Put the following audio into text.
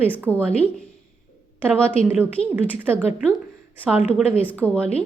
వేసుకోవాలి. తర్వాత ఇందులోకి రుచికి తగ్గట్లు సాల్ట్ కూడా వేసుకోవాలి.